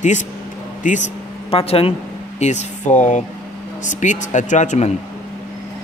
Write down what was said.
This button is for speed adjustment.